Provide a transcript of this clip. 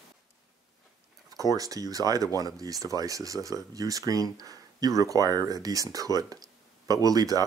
Of course, to use either one of these devices as a viewscreen, you require a decent hood, but we'll leave that